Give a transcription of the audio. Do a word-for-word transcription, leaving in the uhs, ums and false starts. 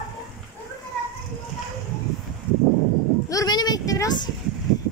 Dur beni bekle biraz.